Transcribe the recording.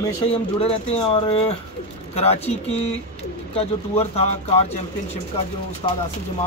हमेशा ही हम जुड़े रहते हैं और कराची का जो टूर था कार चैम्पियनशिप का, जो उस्ताद आसिफ जमाल।